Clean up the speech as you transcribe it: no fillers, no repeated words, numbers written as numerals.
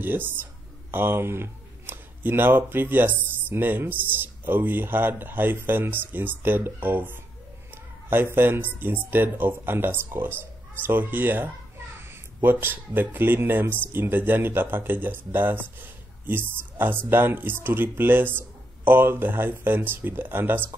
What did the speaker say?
Yes. In our previous names, we had hyphens instead of underscores. So here, what the clean names in the janitor packages has done is to replace all the hyphens with the underscore.